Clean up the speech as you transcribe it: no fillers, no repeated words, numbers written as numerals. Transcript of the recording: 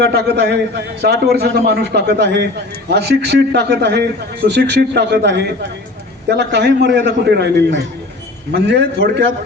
टाकत आहे, 60 वर्षाचा माणूस टाकत आहे, अशिक्षित टाकत आहे, सुशिक्षित टाकत आहे, त्याला काही मर्यादा कुठे राहिलेली नाही. म्हणजे थोडक्यात.